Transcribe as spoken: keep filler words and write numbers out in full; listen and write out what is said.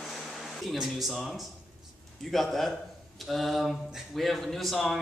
Speaking of new songs, You got that. Um, we have a new song.